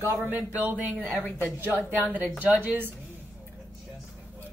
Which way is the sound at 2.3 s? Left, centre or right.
Right.